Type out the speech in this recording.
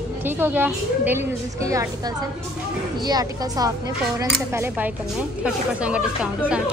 ठीक हो गया। डेली यूजेस के ये आर्टिकल्स हैं, ये आर्टिकल्स आपने फ़ौरन से पहले बाय करने हैं। 30% का डिस्काउंट है।